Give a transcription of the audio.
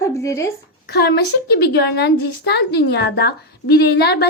Yapabiliriz? Karmaşık gibi görünen dijital dünyada bireyler